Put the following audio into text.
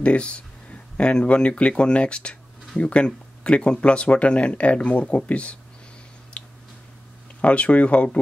This, and when you click on next, you can click on plus button and add more copies. I'll show you how to